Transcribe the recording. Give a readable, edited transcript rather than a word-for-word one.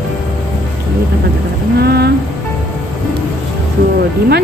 Okey, tampal kat tengah-tengah. So, di mana